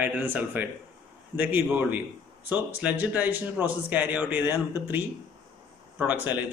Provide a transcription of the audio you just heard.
Hydrogen sulphide, ഇതൊക്കെ evolve ചെയ്യും. So sludge digestion process carry out ചെയ്താൽ നമുക്ക് ത്രീ പ്രൊഡക്ട്സ് അല്ലെങ്കിൽ